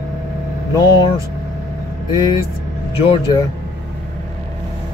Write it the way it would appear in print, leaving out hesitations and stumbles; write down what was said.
North East Georgia.